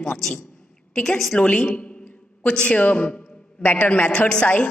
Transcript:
पहुंची। ठीक है, स्लोली कुछ बेटर मेथड्स आए।